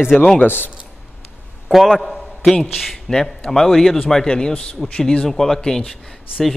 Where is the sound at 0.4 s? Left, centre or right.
Left.